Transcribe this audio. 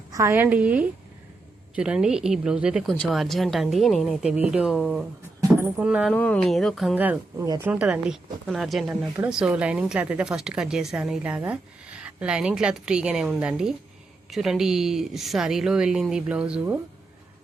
Hi అండి. చూడండి, ఈ బ్లౌజ్ అయితే కొంచెం అర్జెంట్ అండి. నేనైతే వీడియో అనుకున్నాను, ఏదో కంగారు ఇంక ఎట్లుంటుందండి మన అర్జెంట్ అన్నప్పుడు. So lining cloth అయితే ఫస్ట్ కట్ చేశాను. ఇలాగా లైనింగ్ క్లాత్ ఫ్రీగానే ఉందండి. చూడండి, ఈ సారీలో వెళ్ళింది బ్లౌజు.